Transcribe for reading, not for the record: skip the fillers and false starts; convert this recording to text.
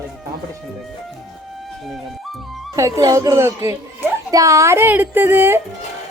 Competition இருக்கு. നോക്ക് നോക്ക് നോക്ക്, ഇതാരാ എടുത്തത്?